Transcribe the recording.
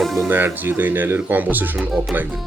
ഒന്ന് ആഡ് ചെയ്ത് കഴിഞ്ഞാൽ ഒരു കോമ്പോസിഷൻ ഓപ്പൺ ആയി വരും.